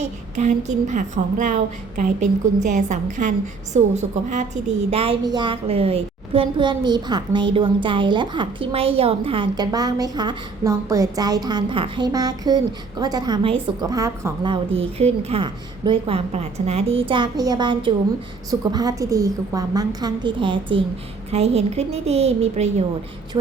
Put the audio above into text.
การกินผักของเรากลายเป็นกุญแจสำคัญสู่สุขภาพที่ดีได้ไม่ยากเลย เพื่อนๆมีผักในดวงใจและผักที่ไม่ยอมทานกันบ้างไหมคะ ลองเปิดใจทานผักให้มากขึ้น ก็จะทำให้สุขภาพของเราดีขึ้นค่ะ ด้วยความปรารถนาดีจากพยาบาลจุ๋ม สุขภาพที่ดีคือความมั่งคั่งที่แท้จริง ใครเห็นคลิปนี้ดีมีประโยชน์ช่วย